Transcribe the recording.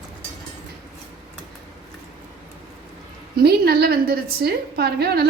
மீன் நல்லா வெந்துருச்சு பாருங்கள். நல்லா.